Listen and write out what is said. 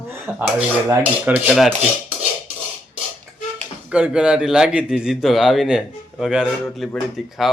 આવીને લાગી કડકડાટી, કડકડાટી લાગી હતી. સીધો આવીને વઘારે રોટલી પડી હતી ખાવા.